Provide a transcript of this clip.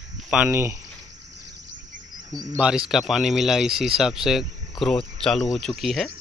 पानी, बारिश का पानी मिला, इस हिसाब से ग्रोथ चालू हो चुकी है।